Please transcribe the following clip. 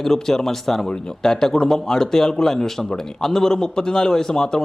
Group chairman സ്ഥാനമൊഴിഞ്ഞു. Tata കുടുംബം അടുത്തയാൾക്കുള്ള അന്വേഷണം തുടങ്ങി. അന്ന് വെറും 34 വയസ്സ് മാത്രം.